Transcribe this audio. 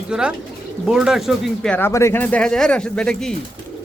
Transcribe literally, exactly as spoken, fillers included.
জোড়া boulder shocking pair. আবার এখানে দেখা যায়, রাশেদ ভাই, এটা কি?